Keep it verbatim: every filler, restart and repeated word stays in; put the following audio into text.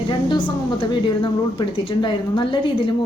രണ്ട് ദിവസം മുമ്പത്തെ വീഡിയോയിൽ നമ്മൾ ഉൾപ്പെടുത്തിയിട്ടുണ്ടായിരുന്നു. നല്ല രീതിയിൽ.